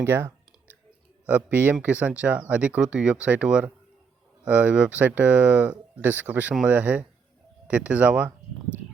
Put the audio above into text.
घ्या. PM किसानच्या अधिकृत वेबसाईटवर, वेबसाईट डिस्क्रिप्शनमध्ये आहे, तेथे जावा.